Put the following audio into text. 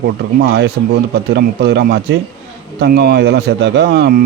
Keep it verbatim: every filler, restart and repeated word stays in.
போட்டிருக்கோமோ ஆயசம்பு வந்து பத்து கிராம் முப்பது கிராம் ஆச்சு. தங்கம் இதெல்லாம் சேர்த்தாக்கா.